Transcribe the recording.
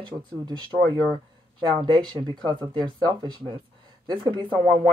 To destroy your foundation because of their selfishness. This could be someone.